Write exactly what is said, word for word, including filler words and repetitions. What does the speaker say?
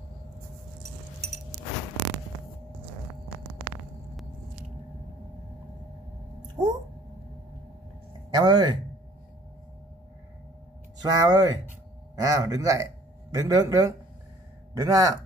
Em ơi, Xoa ơi, nào đứng dậy, đứng đứng đứng, đứng nào.